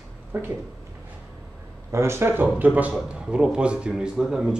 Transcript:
Ok. Šta je to? To je baš lepo. Vrlo pozitivno izgleda.